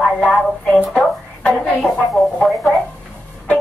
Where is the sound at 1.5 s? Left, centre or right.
Centre.